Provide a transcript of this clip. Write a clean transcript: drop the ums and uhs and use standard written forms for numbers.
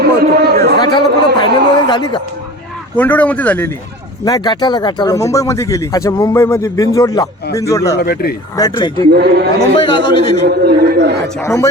पळतो. गटाला कुठं फायनल वगैरे झाली का? कोंडवड्यामध्ये झालेली. नाही, गटाला गटाला. मुंबईमध्ये केली. अच्छा, मुंबईमध्ये बिनजोडला. बिनजोडला. बॅटरी. बॅटरी मुंबई गाजवली त्यांनी. अच्छा. मुंबई.